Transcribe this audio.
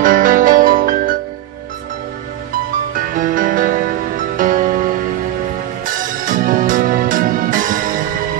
(no speech)